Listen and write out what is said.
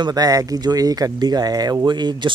बताया है कि जो एक हड्डी का है वो एक जो।